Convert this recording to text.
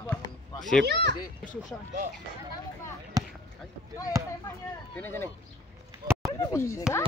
Sip. Sini sini. Jadi posisinya gini.